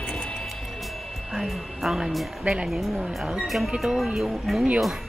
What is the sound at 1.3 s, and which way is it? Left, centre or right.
Music, centre.